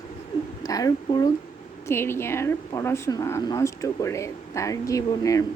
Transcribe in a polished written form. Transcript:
তার পুরো কেরিয়ার, পড়াশোনা নষ্ট করে তার জীবনের।